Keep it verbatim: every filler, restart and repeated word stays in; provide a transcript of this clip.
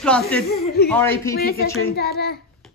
Planted. R I P Pikachu. Wait a second, Dada.